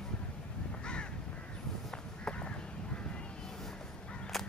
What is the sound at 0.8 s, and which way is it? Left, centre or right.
Crow, centre.